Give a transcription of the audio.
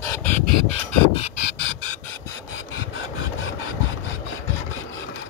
(no speech)